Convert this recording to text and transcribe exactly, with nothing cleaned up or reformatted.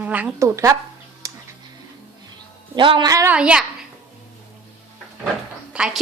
ล้างตูดครับ เดี๋ยวออกมาแล้วเหรอเหี้ย ถ่ายคลิป